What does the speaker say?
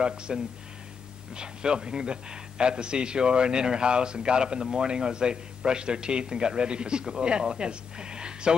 Trucks and filming at the seashore and in her house, and got up in the morning as they brushed their teeth and got ready for school. All this. So.